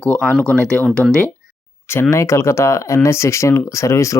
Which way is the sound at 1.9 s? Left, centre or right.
Left.